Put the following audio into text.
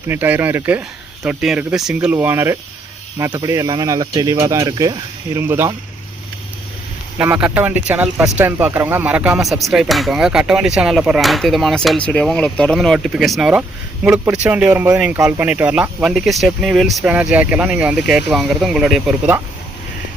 டயரும் இருக்குது, தொட்டியும் இருக்குது. Single owner. மற்றபடி எல்லாமே நல்லா தெளிவாக தான் இருக்குது. இரும்பு தான். நம்ம கட்டவண்டி channel first time பார்க்குறவங்க மறக்காமல் சப்ஸ்கிரைப் பண்ணிக்கோங்க. கட்டவண்டி சேனலில் போடுற அனைத்து விதமான சேல்ஸ் வீடியோவும் உங்களுக்கு தொடர்ந்து நோட்டிஃபிகேஷன் வரும். உங்களுக்கு பிடிச்ச வண்டி வரும்போது நீங்கள் கால் பண்ணிட்டு வரலாம். வண்டிக்கு stepney, wheel spanner, ஜாக்கெல்லாம் நீங்கள் வந்து கேட்டு வாங்குறது உங்களுடைய பொறுப்பு தான்.